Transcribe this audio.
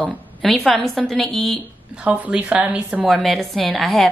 Let me find me something to eat. Hopefully find me some more medicine. I have